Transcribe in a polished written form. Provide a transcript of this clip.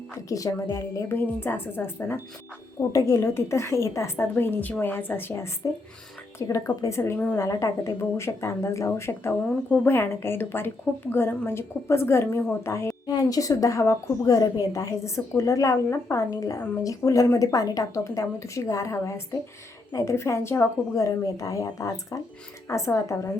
तर किचनमध्ये आलेले आहे. बहिणींचं असंच असतं ना, कुठं गेलो तिथं येत असतात, बहिणीची मयाच अशी असते. तिकडं कपडे सगळे मी उन्हाला टाकत आहे, बघू शकता, अंदाज लावू शकता. ऊन खूप भयानक आहे, दुपारी खूप गरम म्हणजे खूपच गरमी होत आहे. फॅनची सुद्धा हवा खूप गरम येत आहे. जसं कूलर लावलं ना, पाणी म्हणजे कूलरमध्ये पाणी टाकतो आपण, त्यामुळे थोडीशी गार हवा असते, नाहीतर फॅनची हवा खूप गरम येत आहे आता आजकाल असं वातावरण.